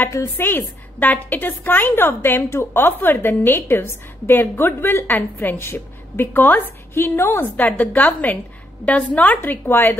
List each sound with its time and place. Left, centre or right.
0.1 s a woman's voice: left
0.5 s a woman's voice: left